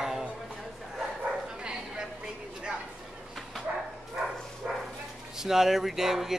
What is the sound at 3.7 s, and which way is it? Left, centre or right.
Bow-wow, right.